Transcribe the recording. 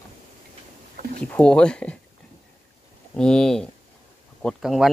ขี้โพ นี่ ปลากดกลางวัน